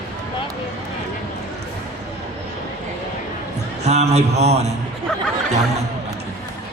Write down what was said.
ห้ามให้พ่อนะ ย้ำนะโอเค